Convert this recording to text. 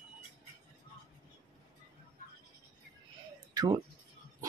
Thu.